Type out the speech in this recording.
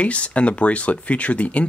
Case and the bracelet feature the